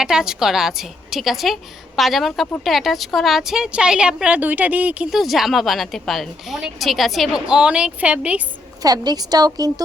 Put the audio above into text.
Attach করা আছে, ঠিক আছে? পাজামার কাপড়টা অ্যাটাচ করা আছে, চাইলে আপনারা দুইটা দিয়ে কিন্তু জামা বানাতে পারেন, ঠিক আছে? এবং অনেক ফ্যাব্রিক্সটাও কিন্তু।